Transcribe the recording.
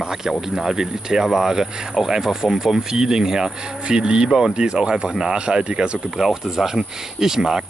Mag ja original Militärware auch einfach vom Feeling her viel lieber und die ist auch einfach nachhaltiger, so gebrauchte Sachen. Ich mag